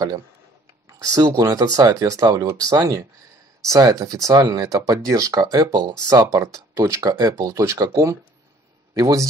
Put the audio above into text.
Ссылку на этот сайт я оставлю в описании. Сайт официальный, это поддержка Apple, support.apple.com. И вот